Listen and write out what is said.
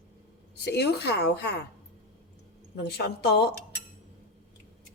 ซีอิ๊วขาวค่ะ1ช้อนโต๊ะ